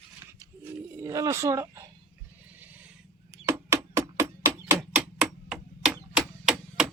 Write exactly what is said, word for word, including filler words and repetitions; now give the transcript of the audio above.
याला सोडा.